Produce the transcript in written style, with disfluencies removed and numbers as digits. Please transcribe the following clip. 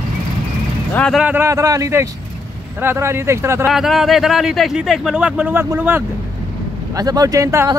Tara, tara, tara, tara, Litex. Tara, tara, Litex, tara, tara, tara, tara, tara, Litex, Litex, maluwag, maluwag, maluwag. Asa pa 80, asa.